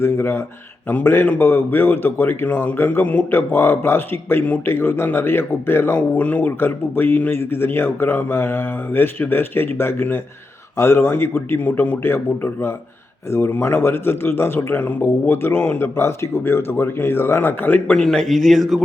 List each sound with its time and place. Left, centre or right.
0.0 s a man's voice: left
3.5 s a man's voice: left
6.0 s speech: left
6.6 s a man's voice: left
17.9 s a man's voice: centre